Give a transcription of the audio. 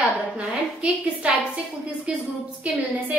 याद रखना है कि किस टाइप से किस किस ग्रुप्स के मिलने से।